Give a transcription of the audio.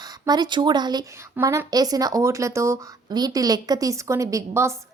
మరి చూడాలి, మనం వేసిన ఓట్లతో వీటి లెక్క తీసుకొని బిగ్ బాస్.